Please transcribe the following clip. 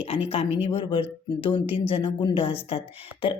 आणि कामिनीबरोबर 2-3 जण गुंड असतात. तर.